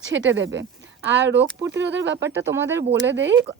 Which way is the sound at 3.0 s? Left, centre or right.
Right.